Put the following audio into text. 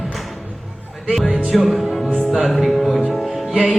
Маячок уста тріпоче. Я.